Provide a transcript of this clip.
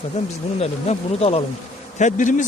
Biz bunun elinden bunu da alalım. Tedbirimiz.